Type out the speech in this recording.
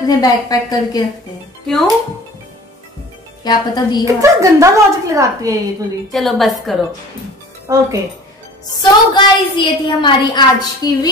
अपने bag pack करके रखते हैं। क्यों? क्या पता दिया। कितना गंदा लॉजिक लगाती है ये तुली। चलो बस करो। Okay. So guys, ये थी हमारी आज की।